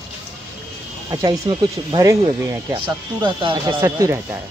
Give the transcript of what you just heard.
अच्छा, इसमें कुछ भरे हुए भी हैं क्या? सत्तू रहता है। अच्छा, सत्तू रहता है।